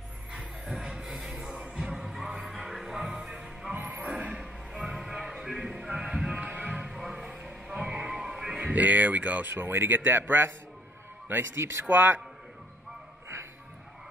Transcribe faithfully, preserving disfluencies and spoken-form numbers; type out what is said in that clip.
There we go. So one way to get that breath. Nice deep squat.